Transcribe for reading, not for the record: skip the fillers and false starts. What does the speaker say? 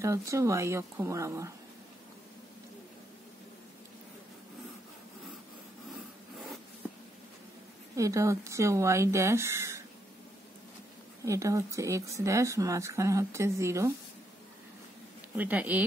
এটা হচ্ছে ওয়াই অক্ষ বরাবর। এটা হচ্ছে ওয়াই ড্যাশ, এটা হচ্ছে এক্স ড্যাশ, মাঝখানে হচ্ছে 0, এটা।